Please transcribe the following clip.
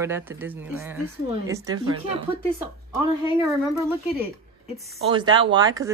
That to Disneyland. It's this one. It's different. You can't put this on a hanger. Remember, look at it. It's. Oh, is that why? Because